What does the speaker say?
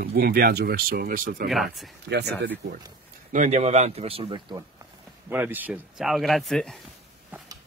Buon viaggio verso il Traverso. Grazie. Grazie a te di cuore. Noi andiamo avanti verso il Bertone. Buona discesa. Ciao, grazie.